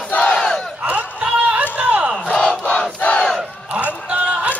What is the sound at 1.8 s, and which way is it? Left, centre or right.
Battle cry, right.